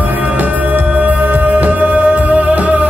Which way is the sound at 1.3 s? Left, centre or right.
Right.